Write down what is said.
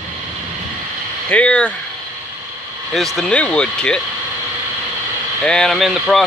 Here is the new wood kit, and I'm in the process.